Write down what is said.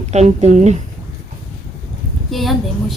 Qee tus neeg. Cia nyob ntev mus.